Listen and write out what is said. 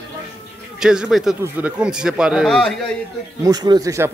Ce zici, băi, tătuțule, cum ți se pare mușculeții ăștia?